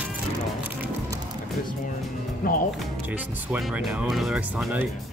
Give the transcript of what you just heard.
No. I could have sworn. No. Jason's sweating right now. Another Exciton Knight.